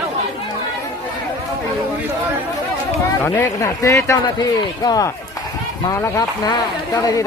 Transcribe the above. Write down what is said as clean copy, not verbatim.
ตอนนี้ขณะที่เจ้าหน้าที่ก็ มาแล้วครับนะเจ้าหน้าที่